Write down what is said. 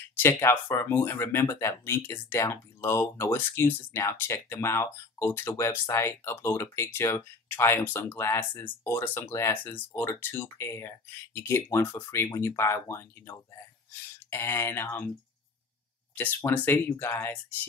Check out Firmoo, and remember that link is down below. No excuses now. Check them out. Go to the website, upload a picture, try on some glasses, order some glasses, order two pair. You get one for free when you buy one. You know that. And just want to say to you guys,